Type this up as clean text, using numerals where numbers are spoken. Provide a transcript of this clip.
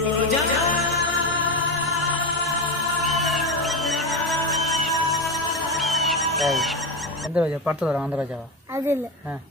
எந்த ரோஜா? படத்தில் வரும் அந்த ரோஜாவா? அது இல்லை. ஆ.